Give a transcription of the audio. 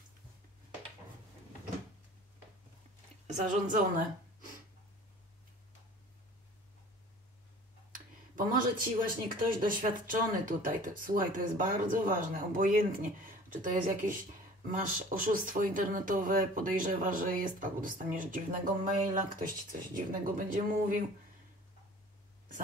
Zarządzone. Pomoże ci właśnie ktoś doświadczony tutaj. Słuchaj, to jest bardzo ważne, obojętnie, czy to jest jakieś, masz oszustwo internetowe, podejrzewasz, że jest, albo dostaniesz dziwnego maila, ktoś ci coś dziwnego będzie mówił.